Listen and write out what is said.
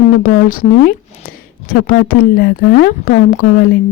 బాల్స్ని చపాతీలాగా పాముకోవాలండి.